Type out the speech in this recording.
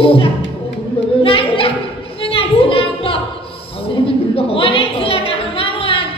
Nai ya, nwng ai chwla ang bo. Onek chwla kaham mano ang.